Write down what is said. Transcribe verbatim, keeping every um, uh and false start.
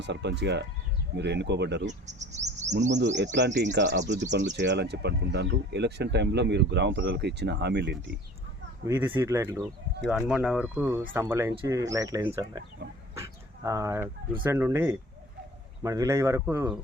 సర్పంచ్గా మీరు ఎన్నుకోబడ్డారు. మున్ముందు ఎట్లాంటి ఇంకా అభివృద్ధి పనులు చేయాలని చెప్పి అనుకుంటున్నారు? ఎలక్షన్ టైంలో మీరు గ్రామ ప్రజలకు ఇచ్చిన హామీలు ఏంటి? వీధి సీట్ లైట్లు ఇవి హనుమాన్ నగర్కు స్తంభాలు వేయించి లైట్లు వేయించాలి. గుడిసె నుండి మన విలేజ్ వరకు.